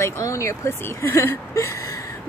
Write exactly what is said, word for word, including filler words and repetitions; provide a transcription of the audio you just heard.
Like, own your pussy.